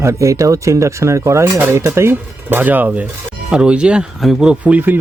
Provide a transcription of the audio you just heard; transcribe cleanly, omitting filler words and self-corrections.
আর এটা হচ্ছে ইন্ডাকশানের কড়াই, আর এটাতেই ভাজা হবে। আর ওই যে আমি পুরো ফুলফিল।